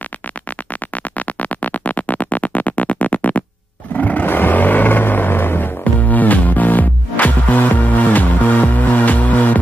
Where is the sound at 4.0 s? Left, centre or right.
Left.